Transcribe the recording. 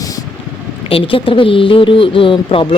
എനിക്കത്ര വലിയൊരു പ്രോബ്ലം.